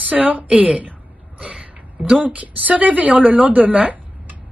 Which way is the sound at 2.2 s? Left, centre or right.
Right.